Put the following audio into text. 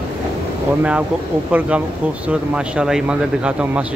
और मैं आपको ऊपर का खूबसूरत माशाअल्लाह ये मंज़र दिखाता हूँ। मस्जिद।